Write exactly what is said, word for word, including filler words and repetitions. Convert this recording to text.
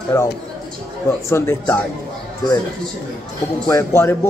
Però sono dettagli, capito? Comunque cuore buono.